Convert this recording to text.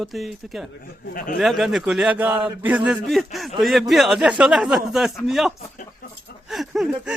І таке. Колега, не колега, бізнес бізнес, то є бізнес. А десь Олег засміявся.